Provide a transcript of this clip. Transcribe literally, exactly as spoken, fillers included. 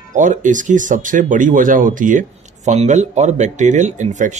और इसकी सबसे बड़ी वजह होती है फंगल और बैक्टीरियल इन्फेक्शन।